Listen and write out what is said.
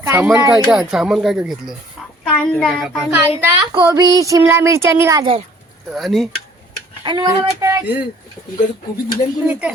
सामान काय काय, सामान काय काय घेतलंय? कांदा, कोबी, शिमला मिरची आणि गाजर. आणि? आणि मला वाटतं कोबी दिल्या.